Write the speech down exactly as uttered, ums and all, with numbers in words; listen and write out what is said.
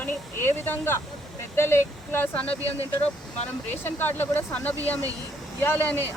ఏ విధంగా పెద్దలు ఎట్లా సన్న బియ్యం తింటారో మనం రేషన్ కార్డులో కూడా సన్న బియ్యం ఇవ్వాలి అనే.